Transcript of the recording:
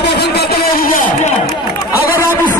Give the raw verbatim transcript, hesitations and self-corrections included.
खत्म हो गया। अगर आप इस।